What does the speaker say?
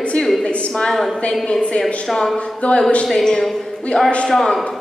Too. They smile and thank me and say I'm strong, though I wish they knew. We are strong.